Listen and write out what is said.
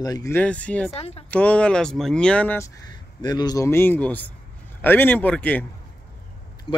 La iglesia todas las mañanas de los domingos. Adivinen por qué.